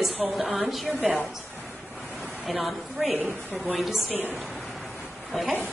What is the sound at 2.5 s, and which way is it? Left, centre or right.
A woman's voice, centre.